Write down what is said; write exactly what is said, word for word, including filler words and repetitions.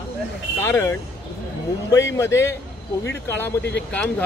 कारण मुंबईमध्ये कोविड काळामध्ये जे काम झालं.